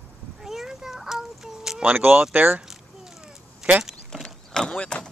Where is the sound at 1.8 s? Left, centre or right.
Right.